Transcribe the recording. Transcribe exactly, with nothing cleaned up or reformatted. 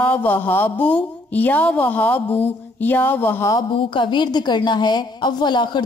वहाबू या वहाबू या वहाबू का विर्द करना है। अव्वल आखिर।